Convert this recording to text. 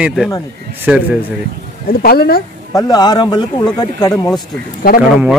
சரி சரி சரி. இந்த பல்லுண்ணா? பல்லு ஆறாம் பல்லுக்கு உள்ள காட்டி கடை முளைச்சிட்டு இருக்கு. கடை.